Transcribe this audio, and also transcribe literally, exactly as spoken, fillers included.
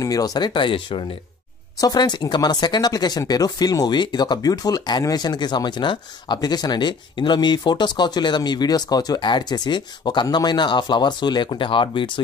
మీరు ఒకసారి ట్రై చేసి చూడండి. సో ఫ్రెండ్స్, ఇంకా మన సెకండ్ అప్లికేషన్ పేరు ఫిల్ మూవీ. ఇది ఒక బ్యూటిఫుల్ యానిమేషన్ కి సంబంధించిన అప్లికేషన్ అండి. ఇందులో మీ ఫొటోస్ కావచ్చు లేదా మీ వీడియోస్ కావచ్చు యాడ్ చేసి ఒక అందమైన ఫ్లవర్స్ లేకుంటే హార్ట్ బీట్స్.